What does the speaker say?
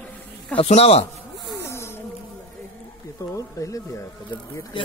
अब सुनावा। ये तो पहले भी आया था जब।